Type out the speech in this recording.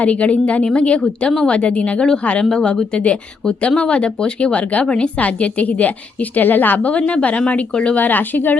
ಅಧಿಕಾರಿಗಳಿಂದ ನಿಮಗೆ ಉತ್ತಮವಾದ ದಿನಗಳು ಆರಂಭವಾಗುತ್ತದೆ. ಉತ್ತಮವಾದ ಪೋಸ್ಟ್ಗೆ ವರ್ಗಾವಣೆ ಸಾಧ್ಯತೆ ಇದೆ. ಇಷ್ಟೆಲ್ಲ ಲಾಭವನ್ನು ಬರಮಾಡಿಕೊಳ್ಳುವ ರಾಶಿಗಳು.